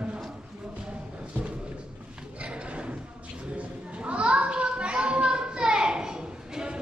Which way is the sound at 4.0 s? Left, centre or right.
Right.